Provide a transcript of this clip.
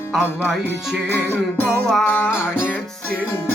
Allah için dua etsin.